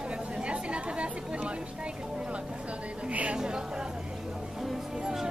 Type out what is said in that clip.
Já si na tebe asi pořídím štajgr.